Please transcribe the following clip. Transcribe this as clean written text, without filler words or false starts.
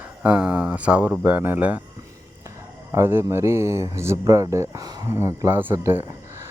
Shower panel, அதேமாதிரி ஜிப்ராடு, closet.